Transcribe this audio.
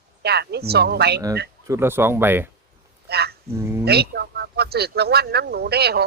จ้ะ มีสองใบ เออ ชุดละสองใบ จ้ะ เฮ้ย จอมาพอถืกรางวัลนำหนูได้